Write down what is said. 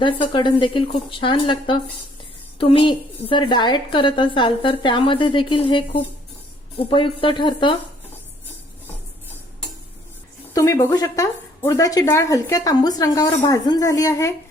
उडदाचं कढण देखील खूप छान लागतं. तुम्ही जर डाएट करत असाल तर त्यामध्ये देखील हे खूप उपयुक्त ठरतं. तुम्ही बघू शकता, उडदाची डाळ हलक्या तांबूस रंगावर भाजून झाली आहे.